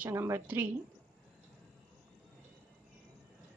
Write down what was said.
Number 3.